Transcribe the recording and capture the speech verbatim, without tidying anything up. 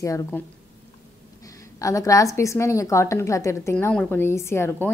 இருக்கும். அந்த கிராஸ் பீஸுமே நீங்கள் காட்டன் கிளாத் எடுத்திங்கன்னா உங்களுக்கு கொஞ்சம் ஈஸியாக இருக்கும்.